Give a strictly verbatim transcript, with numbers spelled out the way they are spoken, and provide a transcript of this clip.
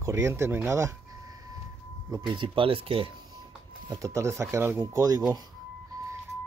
Corriente, no hay nada. Lo principal es que al tratar de sacar algún código.